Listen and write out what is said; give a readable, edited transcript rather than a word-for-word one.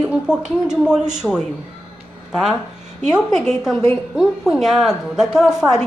Um pouquinho de molho shoyu, tá? E eu peguei também um punhado daquela farinha.